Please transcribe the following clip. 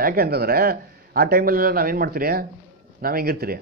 ಯಾಕೆಂತಂದ್ರೆ ಆ ಟೈಮಲ್ಲೆಲ್ಲ ನಾವೇನು ಮಾಡ್ತೀರಿ, ನಾವು ಹೆಂಗಿರ್ತೀರಿ?